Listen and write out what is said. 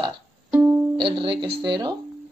El rec es 0.